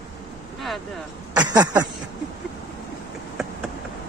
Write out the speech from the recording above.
Да.